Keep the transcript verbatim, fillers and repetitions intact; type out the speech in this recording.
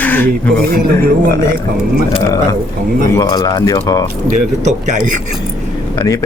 ไอ้พวกนี้ลุงรู้ว่าไม่ใช่ของใหม่ของเก่าของใหม่ ลุงบอกเอาล้านเดียวพอ เดี๋ยวจะตกใจ อันนี้